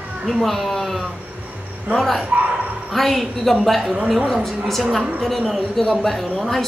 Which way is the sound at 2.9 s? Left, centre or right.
Centre.